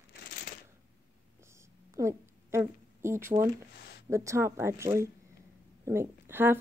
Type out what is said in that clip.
Like each one, the top actually, make half.